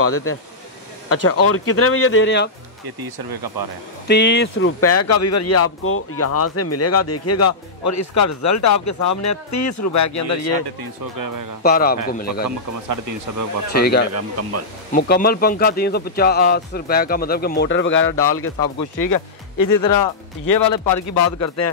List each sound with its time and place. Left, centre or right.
0.0 s speech: left
3.0 s speech: right
4.1 s speech: left
11.1 s speech: right
11.6 s a man's voice: centre
12.4 s speech: right
13.7 s speech: centre
14.1 s speech: right
14.9 s speech: centre
18.9 s speech: left